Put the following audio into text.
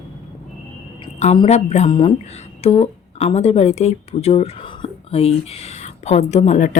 আমরা ব্রাহ্মণ, তো আমাদের বাড়িতে এই পুজোর এই পদ্মমালাটা।